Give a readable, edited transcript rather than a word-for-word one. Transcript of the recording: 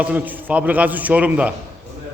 Fabrikası Çorum'da.